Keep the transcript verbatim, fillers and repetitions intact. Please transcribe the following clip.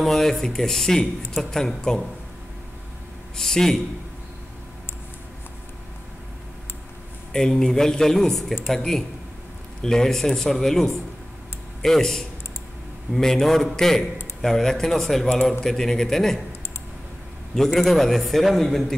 Vamos a decir que si, esto está en con, si el nivel de luz que está aquí, leer sensor de luz, es menor que, la verdad es que no sé el valor que tiene que tener. Yo creo que va de cero a mil veinticuatro.